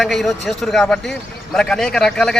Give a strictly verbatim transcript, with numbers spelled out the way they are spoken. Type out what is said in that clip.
ఈరోజు చేస్తున్నారు కాబట్టి మనకు అనేక రకాలుగా.